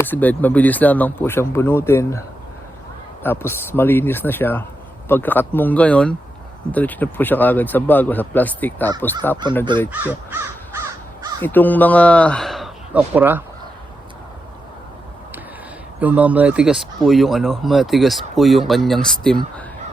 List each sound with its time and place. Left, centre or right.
0.0 s speech: centre
3.2 s speech: centre
9.4 s speech: centre
9.9 s crow: centre
11.4 s speech: centre
16.0 s speech: centre